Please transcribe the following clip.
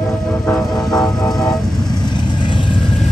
(no speech)